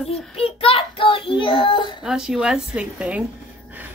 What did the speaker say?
Sleepy got you. Oh, she was sleeping.